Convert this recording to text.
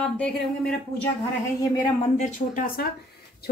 आप देख रहे होंगे मेरा पूजा घर है, ये मेरा मंदिर छोटा सा।